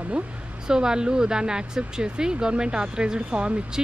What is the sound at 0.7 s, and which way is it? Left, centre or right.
Speech, centre.